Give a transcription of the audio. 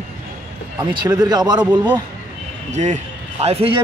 আমি ছেলেদেরকে আবারও বলবো যে আইএফএ যে।